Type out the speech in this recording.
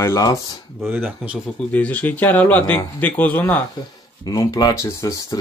Mai las. Bă, dar cum s-a făcut de zici că chiar a luat de cozonac. Nu-mi place să strâng.